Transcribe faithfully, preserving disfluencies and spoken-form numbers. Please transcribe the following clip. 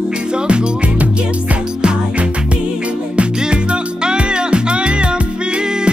So good. Gives a higher feeling. Gives the higher, higher feeling.